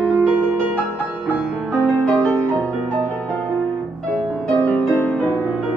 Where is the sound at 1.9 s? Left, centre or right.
Left.